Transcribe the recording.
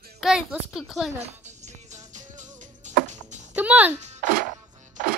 Guys, let's go clean up. Come on.